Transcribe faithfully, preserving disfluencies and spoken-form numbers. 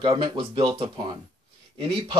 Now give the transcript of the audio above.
Government was built upon. Any